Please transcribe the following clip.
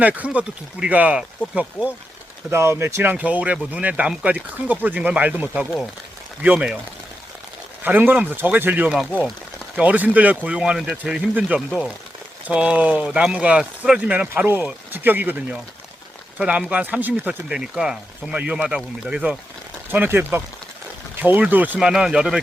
큰 것도 두 뿌리가 뽑혔고, 그 다음에 지난 겨울에 뭐 눈에 나무까지 큰 거 부러진 건 말도 못하고 위험해요. 다른 건 없어. 저게 제일 위험하고, 어르신들 여기 고용하는데 제일 힘든 점도 저 나무가 쓰러지면 바로 직격이거든요. 저 나무가 한 30m쯤 되니까 정말 위험하다고 봅니다. 그래서 저는 이렇게 막 겨울도 그렇지만은 여름에.